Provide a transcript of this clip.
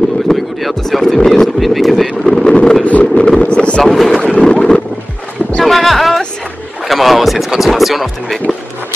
Aber ich meine, gut, ihr habt das ja auf den Videos auf dem Hinweg gesehen. Es ist saudunkel. Kamera aus! Kamera aus, jetzt Konzentration auf den Weg.